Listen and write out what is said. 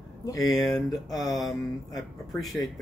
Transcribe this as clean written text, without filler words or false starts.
Yeah. And I appreciate the